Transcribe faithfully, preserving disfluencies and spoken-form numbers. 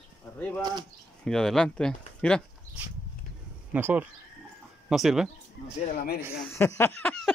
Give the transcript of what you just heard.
Arriba. Y adelante. Mira. Mejor. ¿No sirve? No sirve la América.